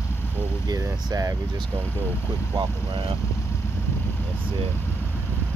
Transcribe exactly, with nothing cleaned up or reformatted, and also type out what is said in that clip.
Before we get inside, we're just gonna do a quick walk around. That's it.